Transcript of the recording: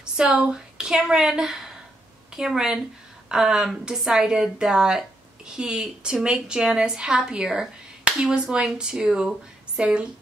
So Cameron decided that to make Janice happier, he was going to say,